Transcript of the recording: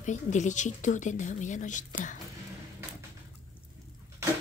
Để lấy chỉ tu đến nữa mà nó chỉ ta.